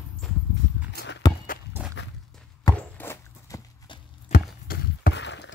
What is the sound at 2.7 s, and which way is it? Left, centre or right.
Walk, left.